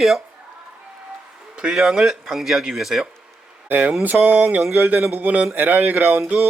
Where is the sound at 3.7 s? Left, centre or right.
Right.